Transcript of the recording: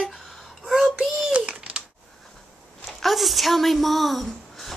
World B. I'll just tell my mom.